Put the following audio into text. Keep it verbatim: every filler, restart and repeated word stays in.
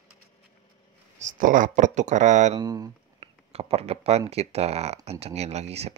Setelah pertukaran cover depan, kita kencengin lagi.